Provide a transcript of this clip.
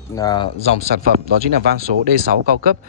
Dòng sản phẩm đó chính là vang số D6 cao cấp.